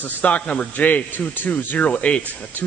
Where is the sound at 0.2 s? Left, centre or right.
Left.